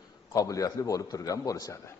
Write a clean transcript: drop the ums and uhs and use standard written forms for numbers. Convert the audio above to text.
Qobiliyatli bo'lib turgan bo'lishadi.